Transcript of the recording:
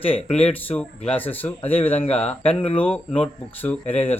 Plates, glasses, అదే విధంగా పెన్నులు, note books, eraser.